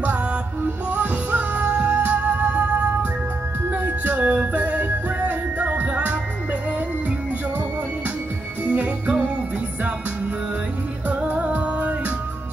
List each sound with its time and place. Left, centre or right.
0.8 s music: right
8.6 s music: right
11.1 s music: right